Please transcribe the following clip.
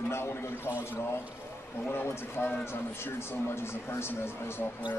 Did not want to go to college at all. But when I went to college, I matured so much as a person, as a baseball player.